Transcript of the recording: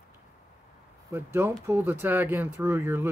But don't pull the tag in through your loop.